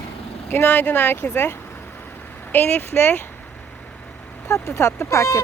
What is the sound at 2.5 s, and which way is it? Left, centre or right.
Speech, left.